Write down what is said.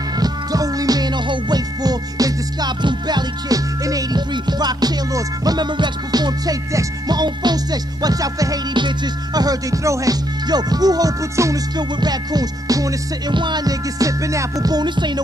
The only man a whole wait for is the Sky Blue Bally Kid in 83 Rock Taylors. My Memorex perform tape decks, my own phone sex. Watch out for Haiti bitches, I heard they throw hex. Yo, Wu whole platoon is filled with raccoons. Corner sitting wine niggas sipping apple bone. This ain't no